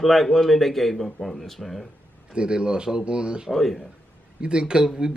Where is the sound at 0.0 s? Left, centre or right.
Centre.